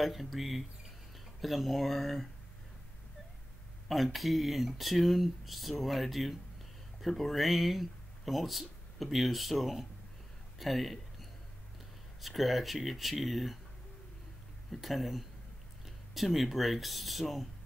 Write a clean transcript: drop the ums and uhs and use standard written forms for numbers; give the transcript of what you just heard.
I can be a little more on key and tune. So when I do Purple Rain, it won't be so kind of scratchy, itchy, or kind of too many breaks. So.